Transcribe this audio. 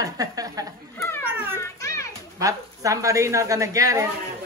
But somebody not gonna get it.